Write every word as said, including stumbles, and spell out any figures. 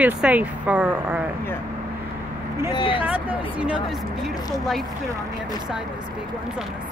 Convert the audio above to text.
Feel safe or, or Yeah. You know, if you had those, you know, those beautiful lights that are on the other side, those big ones on the